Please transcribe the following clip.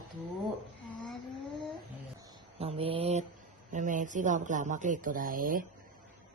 ธุ สาธุ น้องเบสแม่แม่ FC ว่าบักหลามักเลขตัวใด